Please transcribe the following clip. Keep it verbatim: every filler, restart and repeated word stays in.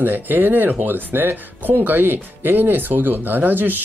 ね、エーエヌエーの方ですね。今回、エーエヌエー創業ななじゅっ